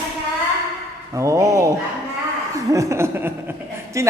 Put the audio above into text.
โอ้ ที่ไหน